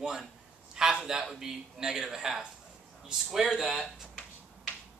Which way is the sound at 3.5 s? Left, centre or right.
Centre.